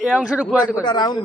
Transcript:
এই অংশটুকু।